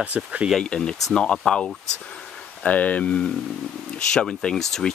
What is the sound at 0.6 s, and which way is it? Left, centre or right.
Speech, centre.